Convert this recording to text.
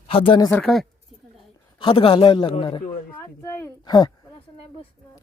हात जाण्यासारखा आहे, हात घालायला लागणार आहे. हात जाईल. हां. पण असं नाही बसणार.